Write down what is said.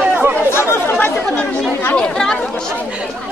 А не.